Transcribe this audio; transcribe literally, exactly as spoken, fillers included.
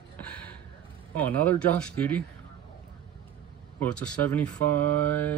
Oh, another Josh Giddey. Well, it's a seventy-five.